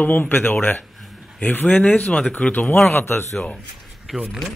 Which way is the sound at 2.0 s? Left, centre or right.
Centre.